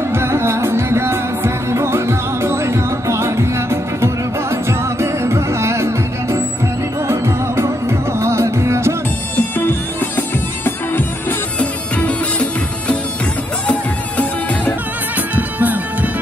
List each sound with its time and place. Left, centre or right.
0.1 s music: right
9.6 s music: left
12.0 s music: centre
15.3 s music: right